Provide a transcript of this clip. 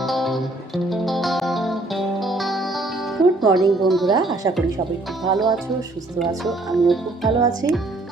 Good morning বন্ধুরা, আশা করি সবাই খুব ভালো আছো, সুস্থ আছো। আমিও খুব ভালো আছি।